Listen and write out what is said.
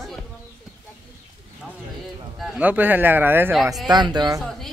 No, pues se le agradece bastante, ¿va?